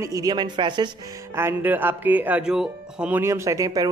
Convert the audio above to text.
Idiom and phrases and आपके जो homonyms रहते हैं,